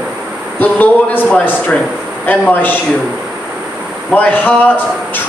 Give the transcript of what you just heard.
The Lord is my strength and my shield. My heart